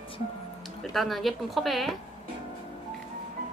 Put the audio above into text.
일단은 예쁜 컵에.